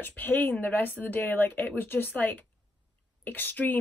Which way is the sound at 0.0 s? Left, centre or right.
Left.